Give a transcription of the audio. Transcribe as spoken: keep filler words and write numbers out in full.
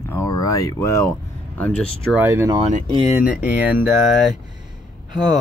All right, well, I'm just driving on in, and uh, oh,